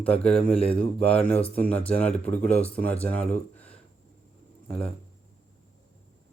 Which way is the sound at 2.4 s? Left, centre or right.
Centre.